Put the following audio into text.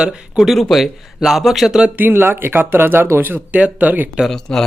कोटी रुपये, लाभक्षेत्र 3,71,277 हेक्टर असणार.